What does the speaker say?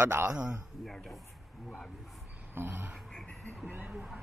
Đỏ thôi. Giờ chỗ không làm gì.